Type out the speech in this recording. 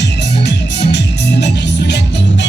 (no speech)